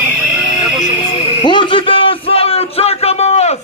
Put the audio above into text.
Uđite na slavu, čekamo vas!